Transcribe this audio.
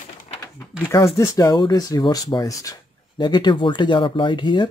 Because this diode is reverse biased, negative voltage are applied here.